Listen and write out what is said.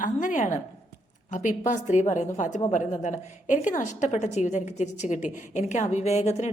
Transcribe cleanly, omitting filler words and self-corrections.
അങ്ങനെയാണ്. അപ്പോൾ ഇപ്പം ആ സ്ത്രീ പറയുന്നു, ഫാത്തിമ പറയുന്നത് എന്താണ്? എനിക്ക് നഷ്ടപ്പെട്ട ജീവിതം എനിക്ക് തിരിച്ചു കിട്ടി. എനിക്ക് അവിവേകത്തിന്.